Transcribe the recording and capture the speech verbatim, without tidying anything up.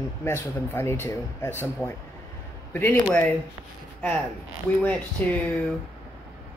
Mess with them if I need to at some point. But anyway, um, we went to.